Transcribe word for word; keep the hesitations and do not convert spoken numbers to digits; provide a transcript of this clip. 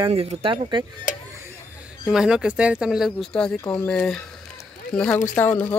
Disfrutar, porque me imagino que a ustedes también les gustó así como me, nos ha gustado a nosotros.